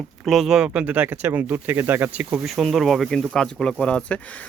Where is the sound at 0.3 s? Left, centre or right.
Centre.